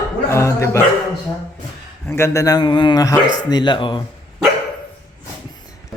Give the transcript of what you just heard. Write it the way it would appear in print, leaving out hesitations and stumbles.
Oh, diba? Ang ganda ng house nila, oh.